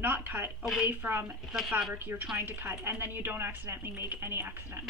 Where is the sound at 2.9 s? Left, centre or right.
Right.